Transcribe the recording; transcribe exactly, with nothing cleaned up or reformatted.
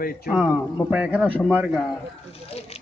ముప్పై ఎకరాలు సుమారుగా.